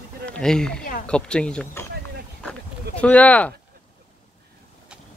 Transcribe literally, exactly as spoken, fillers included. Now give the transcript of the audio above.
에이, 겁쟁이 좀. 소야.